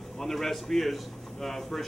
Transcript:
On the recipe is first.